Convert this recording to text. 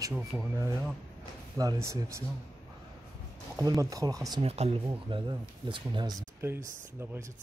تشوفوا هنايا la réception، قبل ما تدخل خاصهم يقلبوك بعدا لا تكون هاز space لا بغيتي.